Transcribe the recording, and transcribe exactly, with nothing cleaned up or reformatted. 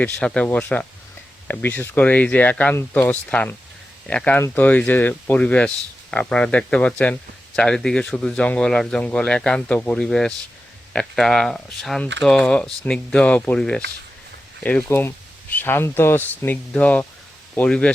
সাথে বসা, বিশেষ করে এই যে একান্ত স্থান, একান্ত এই যে পরিবেশ আপনারা দেখতে পাচ্ছেন, চারিদিকে শুধু জঙ্গল আর জঙ্গল, একান্ত পরিবেশ, একটা শান্ত স্নিগ্ধ পরিবেশ। এরকম শান্ত স্নিগ্ধ পরিবেশ।